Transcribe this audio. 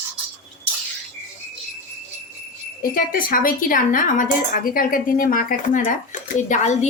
এটা একটা সাবেকি রান্না। আমাদের আগেকালকার দিনে মা কাকিমারা এই ডাল দিয়ে।